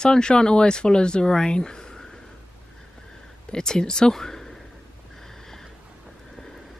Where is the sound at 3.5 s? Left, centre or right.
Centre.